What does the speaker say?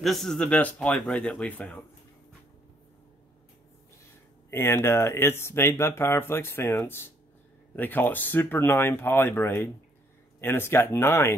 This is the best polybraid that we found. And it's made by Powerflex Fence. They call it Super 9 Polybraid. And it's got 9.